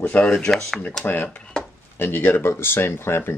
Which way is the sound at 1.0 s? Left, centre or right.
Left.